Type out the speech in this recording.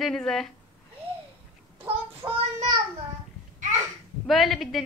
Denize. Popona mı? Böyle bir deniz.